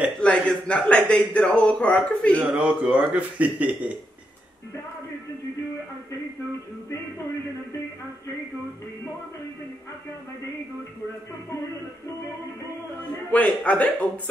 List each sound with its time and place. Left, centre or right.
0.2 s speech: centre
2.4 s speech: centre
13.3 s speech: centre